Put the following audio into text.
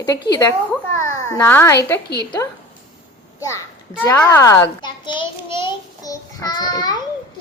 এটা কি দেখো? না, এটা কি? এটা জাগ। আচ্ছা।